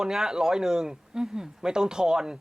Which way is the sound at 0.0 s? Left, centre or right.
Centre.